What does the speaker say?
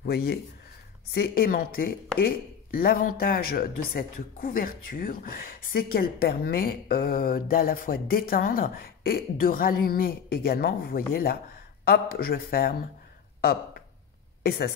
Vous voyez, c'est aimanté et l'avantage de cette couverture, c'est qu'elle permet d'à la fois d'éteindre et de rallumer également. Vous voyez là, hop, je ferme, hop, et ça.